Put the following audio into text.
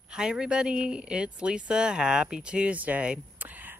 Hi everybody, it's Lisa. Happy Tuesday.